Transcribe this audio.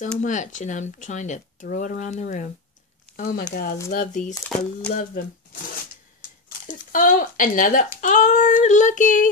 So much, and I'm trying to throw it around the room. Oh my god, I love these. I love them. Oh, another R. Looky.